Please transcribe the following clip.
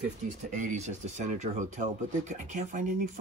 50s to 80s as the Senator Hotel, but I can't find any.